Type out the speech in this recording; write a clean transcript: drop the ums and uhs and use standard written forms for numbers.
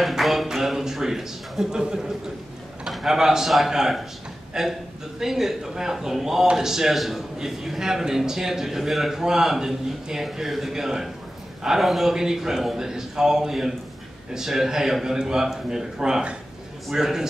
The book, Let Them Treat Us. How about psychiatrists? And the thing that about the law that says if you have an intent to commit a crime, then you can't carry the gun. I don't know of any criminal that has called in and said, hey, I'm going to go out and commit a crime. We are